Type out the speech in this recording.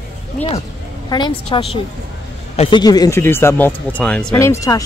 Yeah. Her name's Chashi. I think you've introduced that multiple times, man. Her name's Chashi.